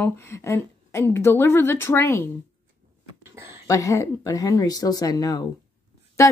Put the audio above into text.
And deliver the train. But Henry still said no. The